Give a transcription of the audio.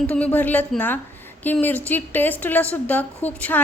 तुम्ही भरलत ना की मिरची टेस्टला सुद्धा खूप छान.